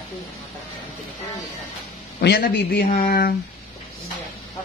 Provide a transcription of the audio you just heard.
Unya na, bibi, ha.